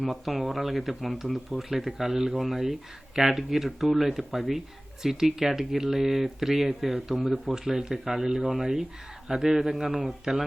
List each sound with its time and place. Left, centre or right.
0.0 s speech: centre